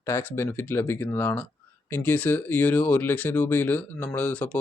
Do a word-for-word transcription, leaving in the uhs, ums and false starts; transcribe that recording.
Tax benefit ലഭിക്കുന്നതാണ്. In case ഈ ഒരു ഒരു ലക്ഷം രൂപയിൽ നമ്മൾ സപ്പോസ്.